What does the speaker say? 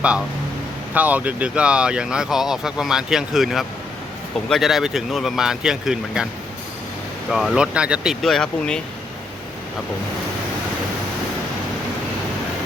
เปล่า ถ้าออกดึกๆก็อย่างน้อยขอออกสักประมาณเที่ยงคืนครับ ผมก็จะได้ไปถึงนู่นประมาณเที่ยงคืนเหมือนกัน ก็รถน่าจะติดด้วยครับพรุ่งนี้ ครับผม